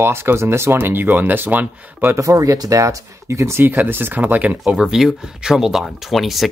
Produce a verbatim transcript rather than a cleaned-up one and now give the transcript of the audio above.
Boss goes in this one and you go in this one. But before we get to that, you can see this is kind of like an overview. Trembledon, twenty-six.